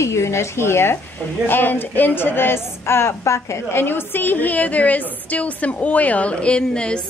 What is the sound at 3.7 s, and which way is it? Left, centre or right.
A woman's voice, left.